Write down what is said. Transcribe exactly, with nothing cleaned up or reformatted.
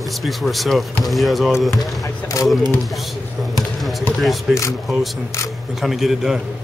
It speaks for itself. You know, he has all the all the moves um, you know, to create space in the post and, and kind of get it done.